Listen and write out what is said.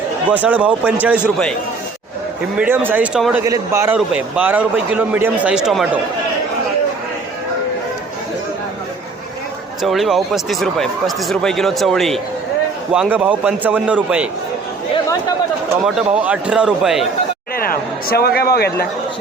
घोसाळ भाव 45 रुपये. हे medium size tomato गेलेत 12 रुपये, 12 रुपये kilo medium size tomato. चवळी भाव 35 रुपये, 35 रुपये किलो चवळी. वांग भाव 55 रुपये. टोमॅटो भाव 18 रुपये. इकडे ना शेवगा काय भाव घेतला?